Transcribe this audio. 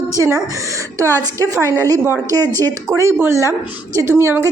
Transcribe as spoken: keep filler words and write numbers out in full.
হচ্ছে না। তো আজকে ফাইনালি বরকে জেদ করেই বললাম যে তুমি আমাকে।